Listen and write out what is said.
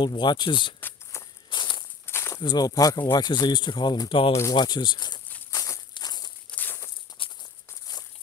Old watches, those little pocket watches, they used to call them dollar watches.